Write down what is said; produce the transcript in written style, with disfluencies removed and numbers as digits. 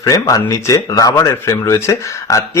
Frame আর নিচে রাবারের frame রয়েছে। আর